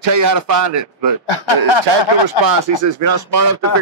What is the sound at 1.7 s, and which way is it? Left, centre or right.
Speech, left.